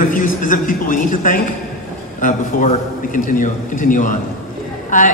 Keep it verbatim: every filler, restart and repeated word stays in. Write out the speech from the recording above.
A few specific people we need to thank uh, before we continue continue on. Uh,